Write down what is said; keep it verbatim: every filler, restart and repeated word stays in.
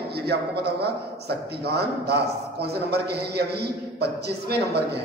ये भी आपको पता होगा, शक्तिकांत दास। कौन से नंबर के हैं ये? अभी पच्चीसवें नंबर के हैं।